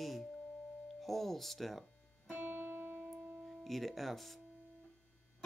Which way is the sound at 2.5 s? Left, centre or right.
Right.